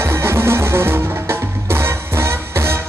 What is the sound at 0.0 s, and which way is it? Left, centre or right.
Music, right.